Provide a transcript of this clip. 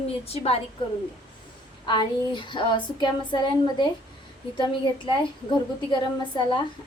मिरची बारीक करून घ्या. आणि सुक्या मसाल्यांमध्ये इथं मी घेतला आहे घरगुती गरम मसाला.